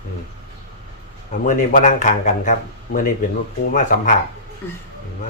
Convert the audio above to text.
มื้อนี้บ่นั่งข้างกันครับมื้อนี้เป็นผู้มาสัมภาษณ์ มา